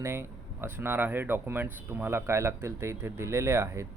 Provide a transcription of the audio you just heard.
असणार आहे. डॉक्युमेंट्स तुम्हाला काय लागतील ते इथे दिलेले आहेत.